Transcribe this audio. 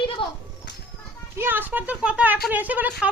দেবো। কি আসপর্দার কথা, এখন এসে বলে।